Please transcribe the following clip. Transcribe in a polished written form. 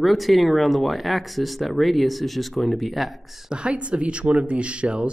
Rotating around the y-axis, that radius is just going to be x. The heights of each one of these shells